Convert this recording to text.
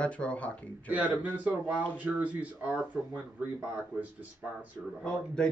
Retro hockey jerseys. Yeah, the Minnesota Wild jerseys are from when Reebok was the sponsor of the hockey. They